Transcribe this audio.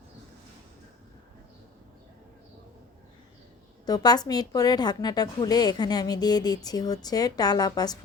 তো 5 মিনিট পরে ঢাকনাটা খুলে এখানে আমি দিয়ে দিচ্ছি হচ্ছে টালা।